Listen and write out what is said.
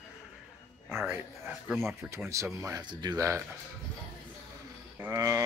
All right, Grimlock for 27 might have to do that.